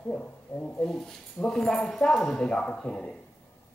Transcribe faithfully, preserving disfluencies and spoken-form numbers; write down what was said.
Do. And, and looking back, that was a big opportunity.